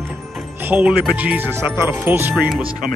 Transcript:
Holy bejesus. I thought a full screen was coming.